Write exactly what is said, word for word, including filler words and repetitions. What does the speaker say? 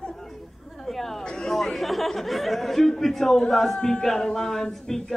Truth be told, I speak out of line, speak.